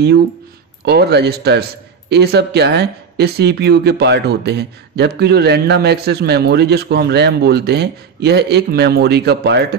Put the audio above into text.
और रजिस्टर्स, ये सब क्या है, ये CPU के पार्ट होते हैं। जबकि जो random access memory जिसको हम रैम बोलते हैं, यह एक मेमोरी का पार्ट।